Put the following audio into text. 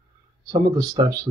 Some of the steps